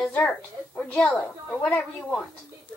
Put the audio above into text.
Dessert, or Jell-O, or whatever you want.